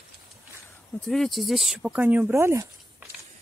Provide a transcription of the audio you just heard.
Вот видите, здесь еще пока не убрали.